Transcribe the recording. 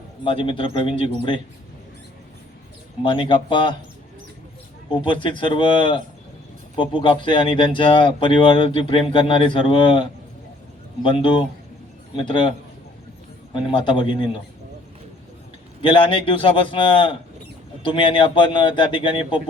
माझे मित्र प्रवीणजी घुमरे, माणिकप्पा, उपस्थित सर्व पप्पू कापसे आणि त्यांच्या परिवारावरती प्रेम करणारे सर्व बंधू, मित्र आणि माता भगिनींनो, गेल्या अनेक दिवसापासून तुम्ही आणि आपण त्या ठिकाणी पप्पू.